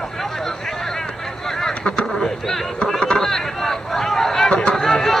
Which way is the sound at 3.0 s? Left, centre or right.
Centre.